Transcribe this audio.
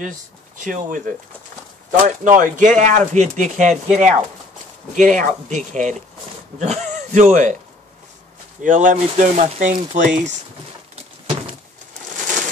Just chill with it. Don't, no, get out of here, dickhead. Get out. Get out, dickhead. Do it. You gotta let me do my thing, please.